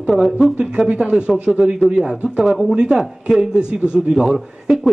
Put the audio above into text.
Tutto il capitale socioterritoriale, tutta la comunità che ha investito su di loro. E